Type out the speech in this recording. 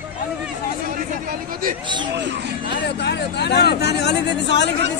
अलिकति। तान्यो, तान्यो, अलिकति छ, अलिकति।